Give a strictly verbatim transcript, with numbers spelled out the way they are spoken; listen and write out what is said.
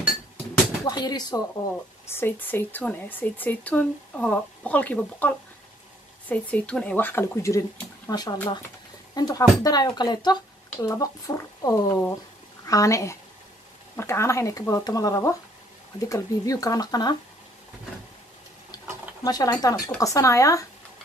Wax yariisoo oo sayt saytuun ah, sayt saytuun oo boqolkiiba boqol sayt saytuun eh, wax kale ku jirin, maasha Allah. Inta waxaa ku daraya oo kaleeto laba fur oo caane ah. Marka caanaha inay ka badato ma la rabo, haddii kale biyo biyo kaa naqanaa. Maasha Allah, intaan isku qasanayaa.